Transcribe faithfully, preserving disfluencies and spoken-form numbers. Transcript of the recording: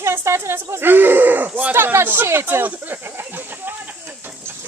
Can't start it, I suppose. Stop that shit.